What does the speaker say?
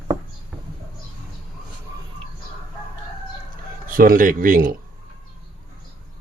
ส่วนเลขวิ่ง